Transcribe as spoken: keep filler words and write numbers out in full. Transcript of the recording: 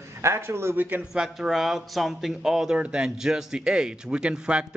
Actually, we can factor out something other than just the h. We can factor